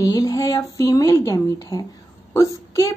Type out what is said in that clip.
mail है या female gamete है, उसके